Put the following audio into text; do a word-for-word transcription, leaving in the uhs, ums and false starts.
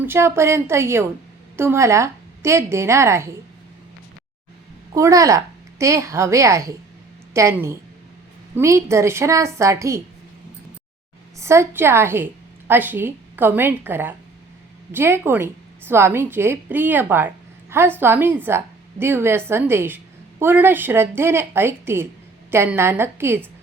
तुमच्यापर्यंत येऊन तुम्हाला ते देणार आहे. कुणाला ते हवे आहे त्यांनी मी दर्शनासाठी सज्ज आहे अशी कमेंट करा. जे कोणी स्वामींचे प्रिय बाळ हा स्वामींचा दिव्य संदेश पूर्ण श्रद्धेने ऐकतील त्यांना नक्कीच.